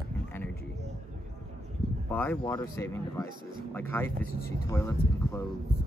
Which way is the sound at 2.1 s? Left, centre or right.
Centre.